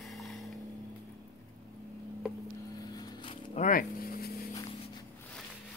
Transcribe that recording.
All right.